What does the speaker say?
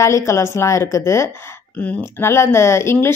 கலர்ஸ்லாம் இருக்குது. நல்லா இந்த இங்கிலீஷ்.